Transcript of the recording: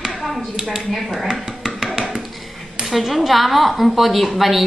Ci aggiungiamo un po' di vaniglia.